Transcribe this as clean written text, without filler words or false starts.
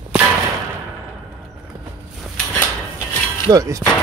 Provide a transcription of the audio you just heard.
Look, it's